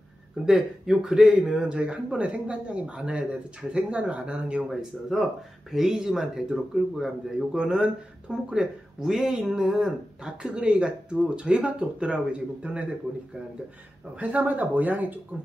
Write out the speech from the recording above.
근데 이 gray는 저희가 한 번에 생산량이 많아야 돼서 잘 생산을 안 하는 경우가 있어서 베이지만 되도록 끌고 갑니다. 요거는 토모코리아 위에 있는 dark gray가 또 저희밖에 없더라고요. 지금 인터넷에 보니까. 그러니까 회사마다 모양이 조금